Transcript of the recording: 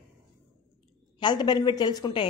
Health benefit తెలుసుకుంటే.